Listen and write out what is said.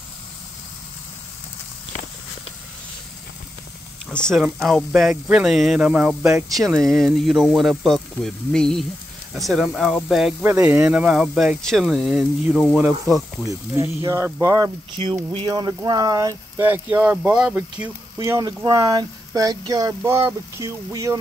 I said I'm out back grilling, I'm out back chilling. You don't want to fuck with me. I said I'm out back grilling, I'm out back chilling. You don't want to fuck with me. Backyard barbecue, we on the grind. Backyard barbecue, we on the grind. Backyard barbecue, we on